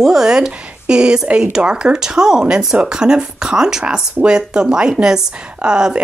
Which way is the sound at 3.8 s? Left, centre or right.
Right.